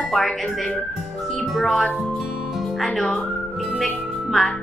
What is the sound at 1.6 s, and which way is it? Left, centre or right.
Speech, centre.